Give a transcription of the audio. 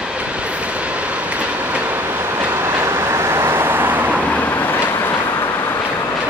(no speech)